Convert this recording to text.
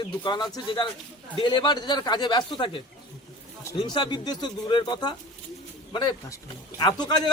দোকান আছে, যে যার লেবার যে যার কাজে ব্যস্ত থাকে, হিংসা বিদ্বেষ তো দূরের কথা, মানে এত কাজে।